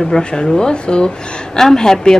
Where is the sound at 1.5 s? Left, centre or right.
Centre.